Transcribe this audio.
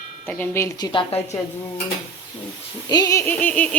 त्याच्यात वेलची टाकायची अजून. वेलची. ए ए ए ए ए.